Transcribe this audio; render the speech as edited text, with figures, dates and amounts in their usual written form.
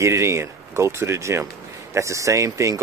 Get it in. Go to the gym. That's the same thing.